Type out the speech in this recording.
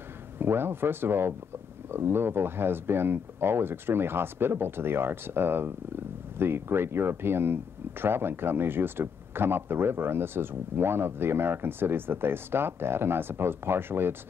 Well, first of all, Louisville has been always extremely hospitable to the arts. The great European traveling companies used to come up the river, and this is one of the American cities that they stopped at, and I suppose partially it's